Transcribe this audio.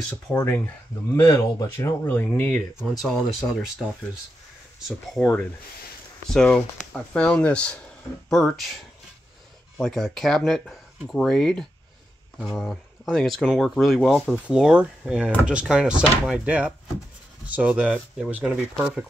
Supporting the middle, but you don't really need it once all this other stuff is supported. So I found this birch, like a cabinet grade. I think it's going to work really well for the floor, and just kind of set my depth so that it was going to be perfect.